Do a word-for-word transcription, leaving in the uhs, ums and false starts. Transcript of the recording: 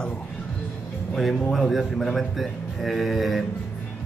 Muy bien, muy buenos días. Primeramente, eh,